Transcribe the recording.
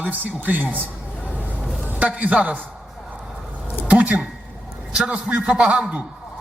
Але всі українці. Так і зараз Путін через свою пропаганду.